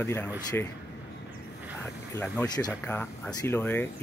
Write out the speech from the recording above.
De la noche, en las noches acá a Siloé.